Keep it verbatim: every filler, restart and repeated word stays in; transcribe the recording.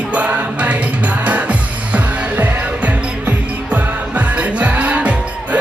กว่าไม่มา มาแล้วยังดีกว่ามาช้า